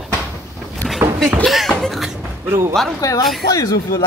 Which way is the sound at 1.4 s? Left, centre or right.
Centre.